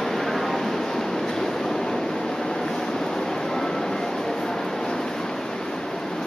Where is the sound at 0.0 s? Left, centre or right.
Centre.